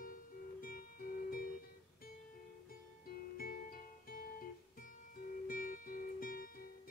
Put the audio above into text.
(no speech)